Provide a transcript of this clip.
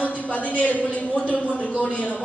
117.33 கோடி எனவும்.